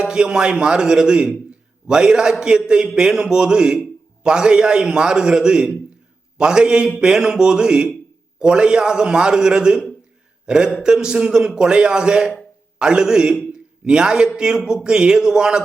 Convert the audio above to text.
வைராக்கியமாய் மாறுகிறது. வைராக்கியத்தை பேணும்போது பகையாய் மாறுகிறது. பகையை பேணும்போது கொலையாக மாறுகிறது. இரத்தம் சிந்தும் கொலையாக அல்லது நியாய தீர்ப்புக்கு ஏதுவான.